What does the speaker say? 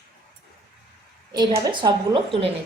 এইভাবে সবগুলো তুলে নিচ্ছি।